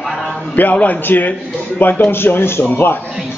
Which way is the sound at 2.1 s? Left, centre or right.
Left.